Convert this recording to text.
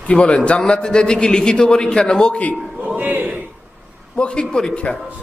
কি বলেন, জান্নাতে যাইতে কি লিখিত পরীক্ষা না মৌখিক? মৌখিক পরীক্ষা।